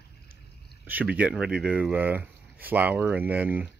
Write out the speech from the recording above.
Should be getting ready to flower and then